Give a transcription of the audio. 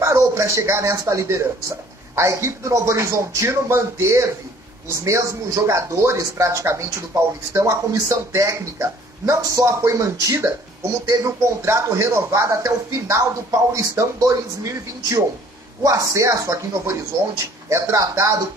Parou para chegar nesta liderança. A equipe do Novorizontino manteve os mesmos jogadores praticamente do Paulistão, a comissão técnica não só foi mantida, como teve o contrato renovado até o final do Paulistão 2021. O acesso aqui em Novo Horizonte é tratado